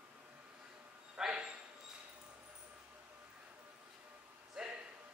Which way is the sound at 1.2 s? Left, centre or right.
Centre.